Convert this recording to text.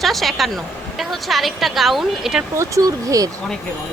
51। এটা হচ্ছে আরেকটা গাউন, এটার প্রচুর ঘের। অনেক।